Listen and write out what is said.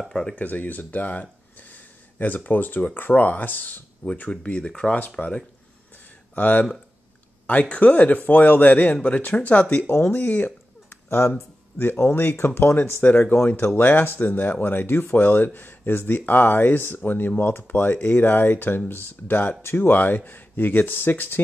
Product because I use a dot as opposed to a cross, which would be the cross product. I could FOIL that in, but it turns out the only components that are going to last in that when I do FOIL it is the i's. When you multiply 8i times dot 2i, you get 16.